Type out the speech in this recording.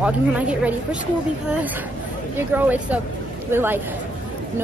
Vlogging when I get ready for school because your girl wakes up with like no.